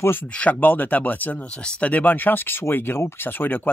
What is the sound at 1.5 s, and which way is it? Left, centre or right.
Speech, left.